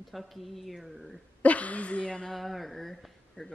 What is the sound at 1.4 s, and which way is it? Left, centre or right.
Speech, left.